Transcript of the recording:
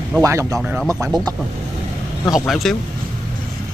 Nó qua vòng tròn này nó mất khoảng 4 tấc rồi, nó hụt lại chút xíu.